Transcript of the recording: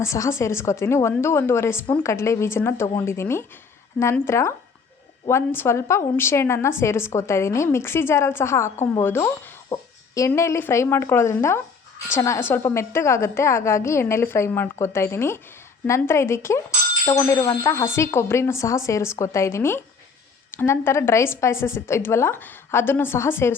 ಸಹ ಸೇರಿಸ್ಕೊತೀನಿ. 1-1.5 ಸ್ಪೂನ್ ಕಡಲೆ ಬೀಜನ ತೊಗೊಂಡಿದ್ದೀನಿ. ನಂತರ ಒಂದು ಸ್ವಲ್ಪ ಹುಣಸೆಹಣ್ಣನ್ನು ಸೇರಿಸ್ಕೊತಾ ಇದ್ದೀನಿ. ಮಿಕ್ಸಿ ಜಾರಲ್ಲಿ ಸಹ ಹಾಕ್ಕೊಬೋದು. ಎಣ್ಣೆಯಲ್ಲಿ ಫ್ರೈ ಮಾಡ್ಕೊಳ್ಳೋದ್ರಿಂದ ಚೆನ್ನಾಗಿ ಸ್ವಲ್ಪ ಮೆತ್ತಗಾಗುತ್ತೆ, ಹಾಗಾಗಿ ಎಣ್ಣೆಯಲ್ಲಿ ಫ್ರೈ ಮಾಡ್ಕೊತಾ ಇದ್ದೀನಿ. ನಂತರ ಇದಕ್ಕೆ ತೊಗೊಂಡಿರುವಂಥ ಹಸಿ ಕೊಬ್ಬರಿನೂ ಸಹ ಸೇರಿಸ್ಕೊತಾ ಇದ್ದೀನಿ. ನಂತರ ಡ್ರೈ ಸ್ಪೈಸಸ್ ಇದ್ವಲ್ಲ, ಅದನ್ನು ಸಹ.